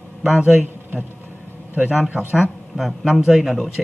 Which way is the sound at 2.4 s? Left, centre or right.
Centre.